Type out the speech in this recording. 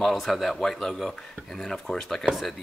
Models have that white logo, and then of course, like I said, the